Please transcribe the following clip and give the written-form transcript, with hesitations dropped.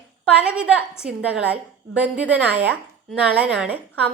പലവിധ ചിന്തകളാൽ ബന്ധിതനായ നളനാണ്.